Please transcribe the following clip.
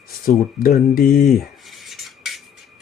สูตรเดินดี